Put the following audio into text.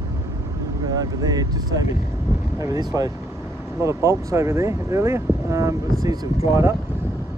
Over there, just over this way. A lot of bolts over there earlier, but it seems to have dried up.